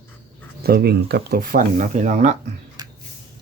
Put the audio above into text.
ตัววิ่งกับตัวฟันเนาะพี่น้องเนาะ